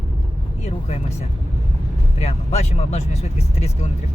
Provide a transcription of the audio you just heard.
І рухаємося прямо. Бачимо обмеження швидкості 30 км.